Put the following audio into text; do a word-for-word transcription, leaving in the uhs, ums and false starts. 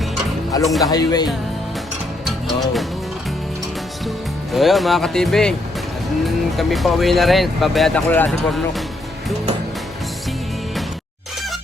Along the highway. Oh. So yun mga ka-T V, at mm, kami pa uwi na rin. Babayadan ko na lang si Bornok.